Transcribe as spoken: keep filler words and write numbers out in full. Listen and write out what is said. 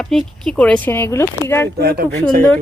আপনি কি করেছেন এগুলো? ফিগারগুলো খুব সুন্দর।